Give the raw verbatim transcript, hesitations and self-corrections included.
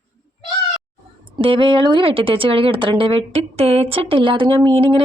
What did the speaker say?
ദേ വേളൂരി വെട്ടി തേച്ച് കഴുകി എടുത്തിട്ടുണ്ട്. വെട്ടി തേച്ചിട്ടില്ല, അത് ഞാൻ മീനിങ്ങനെ.